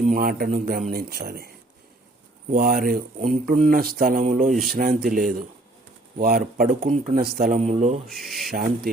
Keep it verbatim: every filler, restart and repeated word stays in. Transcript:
మాటను గమనించాలి. వారు ఉంటున్న స్థలములో విశ్రాంతి లేదు, వారు పడుకుంటున్న స్థలములో శాంతి.